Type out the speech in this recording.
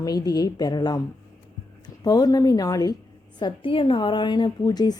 அமைதியை பெறலாம். பௌர்ணமி நாளில் சத்தியநாராயண பூஜை.